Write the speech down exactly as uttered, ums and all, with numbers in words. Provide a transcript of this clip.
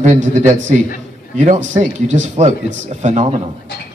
Into the Dead Sea, you don't sink, you just float. It's a phenomenon.